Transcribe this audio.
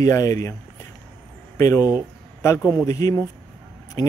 Vía aérea. Pero tal como dijimos, en